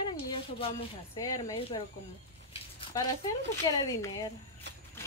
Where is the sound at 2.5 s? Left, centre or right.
Centre.